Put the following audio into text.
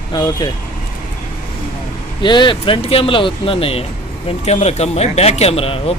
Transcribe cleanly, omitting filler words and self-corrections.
हाँ, ओके। ये front camera उतना नहीं है, फ्रंट कैमरा कम है, बैक कैमरा वो।